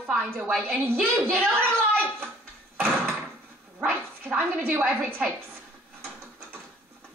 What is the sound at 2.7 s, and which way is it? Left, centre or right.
Door, right.